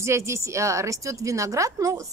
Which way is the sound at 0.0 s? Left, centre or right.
Right.